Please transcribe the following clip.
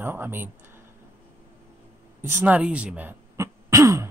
I mean, it's not easy, man.